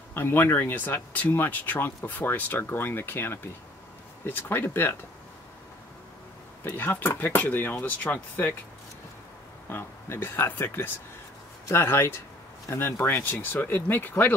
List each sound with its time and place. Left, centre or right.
0.1 s speech: left
6.6 s speech: left
9.7 s speech: left